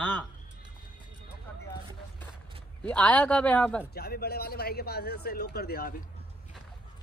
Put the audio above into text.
हाँ। ये आया कब है यहाँ पर? चाबी बड़े वाले भाई के पास है, उससे लॉक कर दिया अभी।